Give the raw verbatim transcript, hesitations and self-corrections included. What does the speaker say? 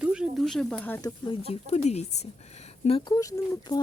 Дуже-дуже багато плодів. Подивіться, на кожному.